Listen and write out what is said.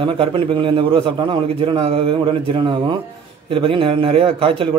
அது மாதிரி கர்ப்பிணி பெண்கள் இந்த ஊறுகாய் சாப்பிட்டாங்கன்னா அவங்களுக்கு ஜீரணம் ஆகாது, உடனே ஜீரணம் ஆகும். இதில் பார்த்தீங்கன்னா நிறையா காய்ச்சல் கூட.